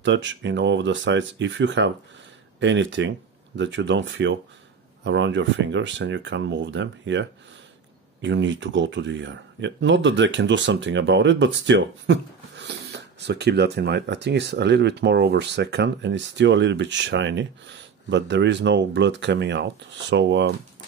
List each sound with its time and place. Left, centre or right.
0.0 s speech: right